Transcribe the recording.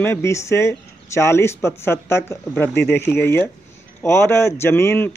में 20 से 40% तक वृद्धि देखी गई है और ज़मीन।